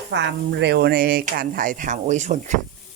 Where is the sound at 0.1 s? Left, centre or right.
Right.